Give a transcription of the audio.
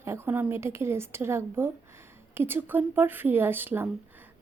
এখন আমি এটাকে রেস্টে রাখবো। কিছুক্ষণ পর ফিরে আসলাম।